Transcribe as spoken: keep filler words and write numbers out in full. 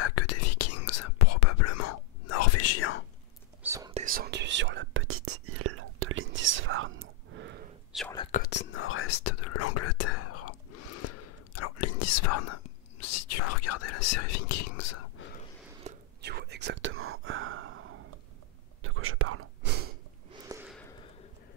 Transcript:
Que des Vikings, probablement norvégiens, sont descendus sur la petite île de Lindisfarne, sur la côte nord-est de l'Angleterre. Alors Lindisfarne, si tu as regardé la série Vikings, tu vois exactement euh, de quoi je parle.